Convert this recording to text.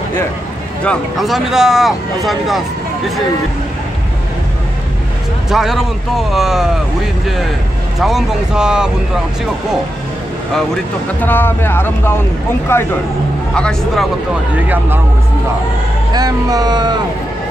예. 자, 감사합니다. 감사합니다. 자, 여러분 또 우리 이제 자원봉사분들하고 찍었고 우리 또 베트남의 아름다운 꽁까이들 아가씨들하고 또 얘기 한번 나눠보겠습니다. Em.